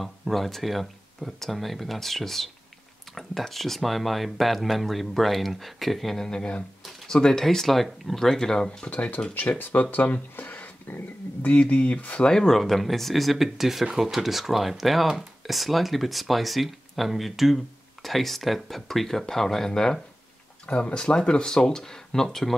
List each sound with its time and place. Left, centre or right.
0.0 s speech: centre
6.2 s speech: centre
7.4 s speech: centre
8.8 s speech: left
9.6 s speech: left
10.3 s a sound: left
11.6 s speech: left
12.2 s speech: centre
12.5 s speech: centre
20.6 s speech: left